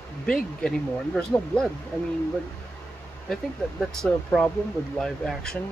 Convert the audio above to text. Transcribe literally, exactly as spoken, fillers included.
big anymore, and there's no blood. I mean, but I think that that's a problem with live action.